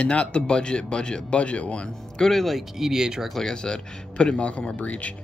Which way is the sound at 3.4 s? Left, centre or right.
Centre.